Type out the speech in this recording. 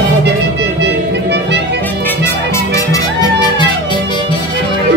Saber querer.